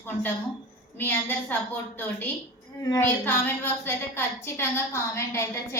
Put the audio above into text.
ఉంటాము మీ అందరి సపోర్ట్ తోటి. మీరు కామెంట్ బాక్స్ అయితే ఖచ్చితంగా కామెంట్ అయితే.